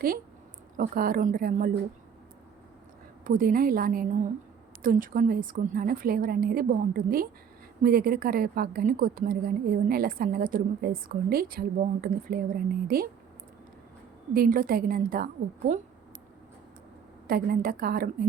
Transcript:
ఒక 2 రెమ్మలు పుదీనా ఇలా నేను తుంచుకొని వేసుకుంటున్నాను. ఫ్లేవర్ అనేది బాగుంటుంది. మీ దగ్గర కరివేపాకు కానీ కొత్తిమీర కానీ ఏమన్నా ఇలా సన్నగా తురిమి వేసుకోండి, చాలా బాగుంటుంది ఫ్లేవర్ అనేది. దీంట్లో తగినంత ఉప్పు, తగినంత కారం.